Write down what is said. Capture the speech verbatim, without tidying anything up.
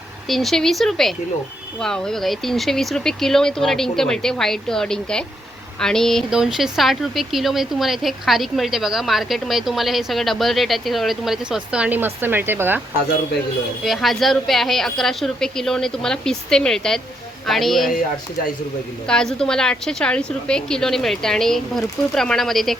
तीनशे वीस रुपये किलो. वाव, हे बघा, हे तीनशे वीस रुपये किलोमध्ये तुम्हाला डिंक हा, फुल. मिळते. व्हाईट डिंक आहे आणि दोनशे साठ रुपये किलोमध्ये तुम्हाला इथे खारीक मिळते. बघा, मार्केटमध्ये तुम्हाला हे सगळे डबल रेट आहे, ते सगळे तुम्हाला इथे स्वस्त आणि मस्त मिळते बघा. हजार रुपये किलो आहे. हे हजार रुपये आहे, अकराशे रुपये किलोने तुम्हाला पिस्ते मिळत आहेत आणि काजू आहे आठशे चाळीस रुपये किलो. काजू तुम्हाला आठशे चाळीस रुपये किलोने मिळते आणि भरपूर प्रमाणामध्ये इथे.